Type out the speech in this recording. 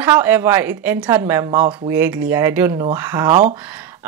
However, it entered my mouth weirdly and I don't know how.